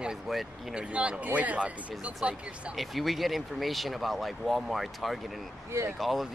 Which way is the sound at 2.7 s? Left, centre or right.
Centre.